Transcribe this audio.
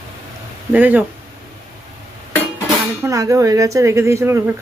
দেখেছো, খানিকক্ষণ আগে হয়ে গেছে, রেখে দিয়েছিলাম, এবার।